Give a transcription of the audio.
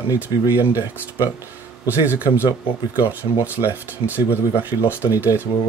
Need to be reindexed, but we'll see as it comes up what we've got and what's left, and see whether we've actually lost any data or